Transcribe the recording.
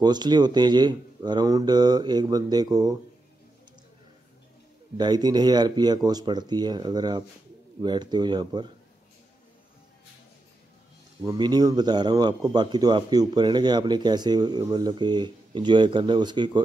Costly होते हैं ये, अराउंड एक बंदे को 2,500-3 हज़ार रुपया कॉस्ट पड़ती है अगर आप बैठते हो यहाँ पर। वो मिनिमम बता रहा हूँ आपको, बाकी तो आपके ऊपर है ना कि आपने कैसे मतलब कि इंजॉय करना है, उसके।